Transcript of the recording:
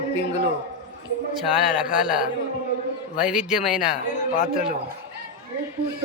పింగులు చాలా రకాల వైవిధ్యమైన పాత్రలు.